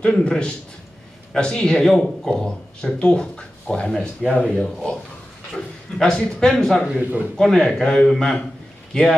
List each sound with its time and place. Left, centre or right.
0.0 s a man's voice: centre
7.0 s a man's voice: right
7.3 s speech: centre